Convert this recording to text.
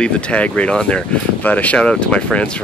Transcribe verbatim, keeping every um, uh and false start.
Leave the tag right on there. But a shout out to my friends from